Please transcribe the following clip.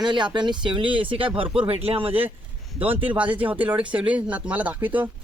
Finally आपल्याला शेवली अशी काय भरपूर भेटली हा, म्हणजे 2-3 भाजीची होती लोडिक शेवली ना. तुम्हाला दाखवितो.